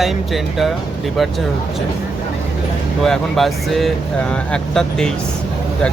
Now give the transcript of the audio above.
Time ট্রেনটা departure হচ্ছে। তো এখন বাজছে 1:23। তো।